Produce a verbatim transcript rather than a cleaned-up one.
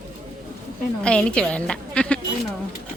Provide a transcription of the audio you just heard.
എനിക്ക് വേണ്ട.